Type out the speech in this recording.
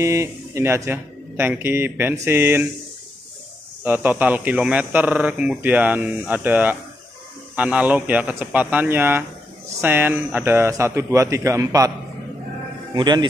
Ini aja tangki bensin, total kilometer, kemudian ada analog ya kecepatannya, sen ada 1 2 3 4. Kemudian di